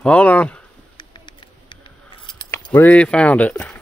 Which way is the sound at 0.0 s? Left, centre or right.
Centre.